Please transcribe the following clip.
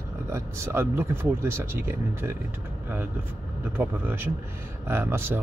I'm looking forward to this actually getting into the proper version. I must say.